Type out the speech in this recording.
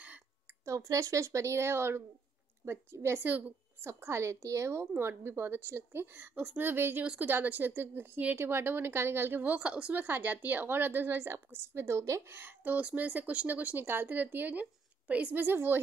तो fresh fresh बनी रहे। और बच्चे वैसे सब खा लेती है वो, मोट भी बहुत अच्छी लगती है। उसमें वेज उसको ज़्यादा अच्छी लगती है, खीरे टमाटर वो निकाल निकाल के वो उसमें खा जाती है। और अदरवाइज आप उसमें दोगे तो उसमें से कुछ ना कुछ निकालती रहती है, पर इसमें से वो।